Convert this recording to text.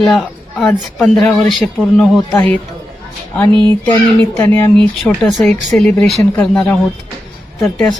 आज 15 वर्षे पूर्ण होत आहेत आणि त्यानिमित्ताने आम्ही छोटंसं एक सेलिब्रेशन करणार आहोत. तर त्या.